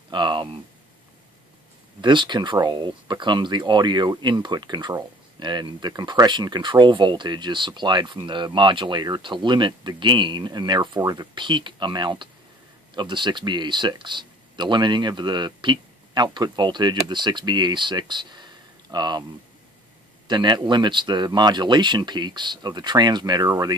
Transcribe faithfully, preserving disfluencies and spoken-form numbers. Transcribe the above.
Um, this control becomes the audio input control, and the compression control voltage is supplied from the modulator to limit the gain and therefore the peak amount of the six B A six. The limiting of the peak output voltage of the six B A six, um, then that limits the modulation peaks of the transmitter or the